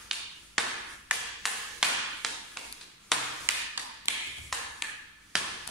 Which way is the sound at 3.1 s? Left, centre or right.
Centre.